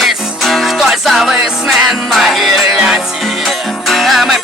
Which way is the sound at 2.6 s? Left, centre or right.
Centre.